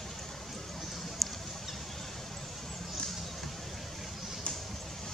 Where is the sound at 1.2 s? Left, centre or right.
Centre.